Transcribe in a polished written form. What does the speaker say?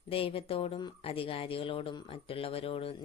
ദൈവത്തോടും അധികാരികളോടും മറ്റുള്ളവരോടും.